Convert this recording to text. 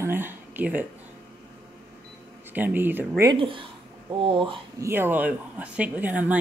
Gonna give it. It's going to be either red or yellow. I think we're going to make.